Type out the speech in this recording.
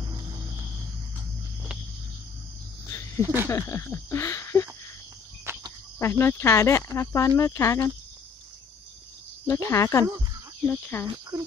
ไปนวดขาด้วยพักฟ้อนนวดขากัน นวดขาก่อน นวดขา ขึ้น